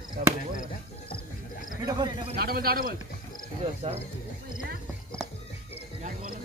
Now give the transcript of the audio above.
किती वाजता?